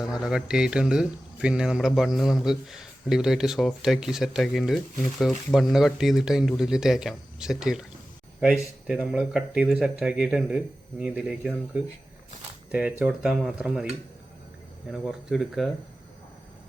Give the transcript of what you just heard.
നല്ല കട്ടിയായിട്ടുണ്ട്. പിന്നെ നമ്മുടെ ബണ്ണ് നമ്മൾ അടിപൊളിയായിട്ട് സോഫ്റ്റാക്കി സെറ്റാക്കിയിട്ടുണ്ട്. ഇനിയിപ്പോൾ ബണ്ണ് കട്ട് ചെയ്തിട്ട് അതിന്റെ ഉള്ളിൽ തേക്കണം, സെറ്റ് ചെയ്തിട്ട്. ഗൈസ്, നമ്മൾ കട്ട് ചെയ്ത് സെറ്റാക്കിയിട്ടുണ്ട്. ഇനി ഇതിലേക്ക് നമുക്ക് തേച്ച് കൊടുത്താൽ മാത്രം മതി. ഇങ്ങനെ കുറച്ചെടുക്കുക.